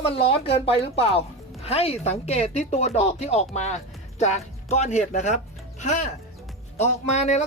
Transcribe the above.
มันร้อนเกินไปหรือเปล่า ให้สังเกตที่ตัวดอกที่ออกมาจากก้อนเห็ดนะครับ ถ้า ออกมาในลัก